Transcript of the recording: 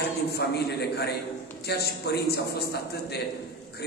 Din familiile care chiar și părinții au fost atât de